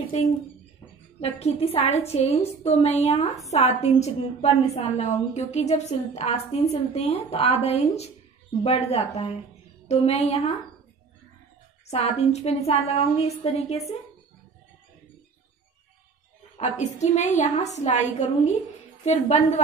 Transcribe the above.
Fitting रखी थी 6.5 inch, तो मैं यहाँ 7 इंच पर निशान लगाऊंगी, क्योंकि जब आस्तीन सिलते हैं तो आधा इंच बढ़ जाता है। तो मैं यहाँ 7 इंच पे निशान लगाऊंगी इस तरीके से। अब इसकी मैं यहाँ सिलाई करूंगी, फिर बंद।